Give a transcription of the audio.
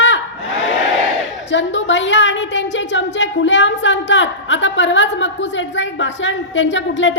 चंदू भैया आणि त्यांचे चमचे खुलेआम सांगतात. आता परवाच मक्कू सेठचं एक भाषण त्यांच्या कुठल्या.